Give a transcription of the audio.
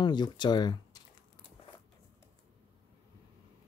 6절.